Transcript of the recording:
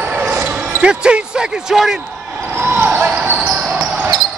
15 seconds, Jordan.